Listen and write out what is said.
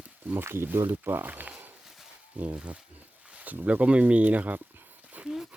มากรีดด้วยหรือเปล่า นี่ครับ สรุปแล้วก็ไม่มีนะครับ